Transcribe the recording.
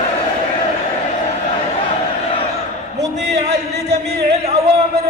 مطيعا لجميع الأوامر.